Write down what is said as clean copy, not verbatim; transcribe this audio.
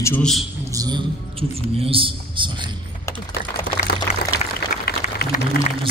ბიჭოს ნუგზარ წურწუმიას სახელი. მგონი.